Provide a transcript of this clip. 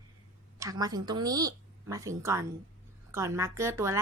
ถักมาถึงตรงนี้มาถึงก่อน marker ตัวแรก